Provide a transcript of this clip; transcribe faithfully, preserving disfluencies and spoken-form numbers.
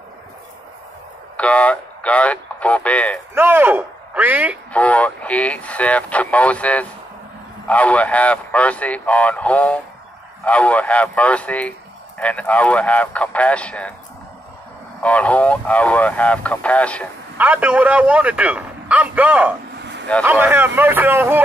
God, God forbid. No. Read. For he said to Moses, I will have mercy on whom I will have mercy, and I will have compassion on whom I will have compassion. I do what I want to do. I'm God. I'm That's right. going to have mercy on who